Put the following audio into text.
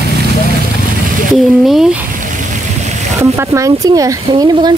Ini tempat mancing ya. Yang ini bukan.